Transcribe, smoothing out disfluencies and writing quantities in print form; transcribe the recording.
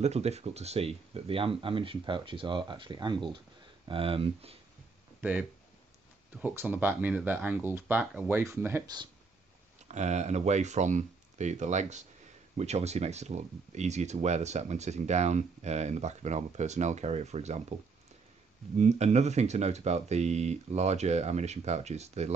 Little difficult to see that the ammunition pouches are actually angled. The hooks on the back mean that they're angled back away from the hips and away from the legs, which obviously makes it a lot easier to wear the set when sitting down in the back of an armoured personnel carrier, for example. Another thing to note about the larger ammunition pouches, the